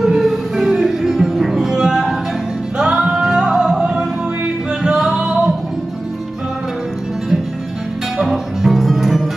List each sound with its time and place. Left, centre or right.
0.0 s music: centre
8.2 s music: centre